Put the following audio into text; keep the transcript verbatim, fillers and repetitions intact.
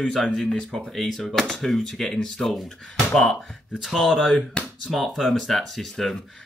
Zones in this property, so we've got two to get installed. But the Tado smart thermostat system.